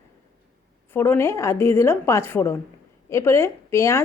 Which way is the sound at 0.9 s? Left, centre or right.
Centre.